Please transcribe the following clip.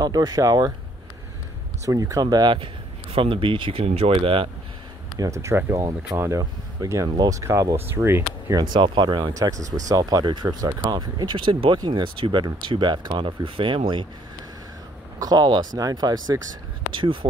Outdoor shower. So when you come back from the beach, you can enjoy that. You don't have to trek it all in the condo. But again, Los Cabos 3 here in South Padre Island, Texas with southpadretrips.com. If you're interested in booking this 2-bedroom, 2-bath condo for your family, call us 956-249-0000.